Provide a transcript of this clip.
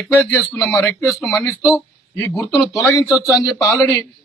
Request చేసుకున్నాం. మా request ను మన్నిస్తూ ఈ గుర్తును తొలగించవచ్చు అని చెప్పి ఆల్రెడీ.